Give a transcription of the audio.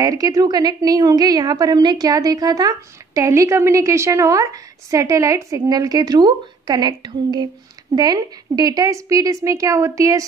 के through connect नहीं होंगे। यहाँ पर हमने क्या देखा था, टेलीकम्युनिकेशन और सैटेलाइट सिग्नल के थ्रू कनेक्ट होंगे। Then data speed इसमें क्या होती है?